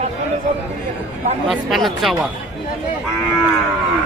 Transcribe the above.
55 চাওয়া।